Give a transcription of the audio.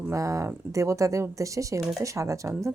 দেবতাদের উদ্দেশ্যে সেগুলোতে সাদা চন্দন।